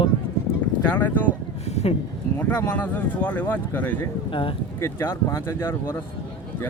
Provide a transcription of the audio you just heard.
જાણે તો મોટા માણસો સવાલ એવા જ કરે છે કે 4-5 હજાર વર્ષ.